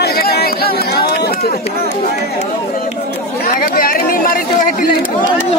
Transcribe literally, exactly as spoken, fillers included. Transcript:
बिहारी नहीं मारी तो।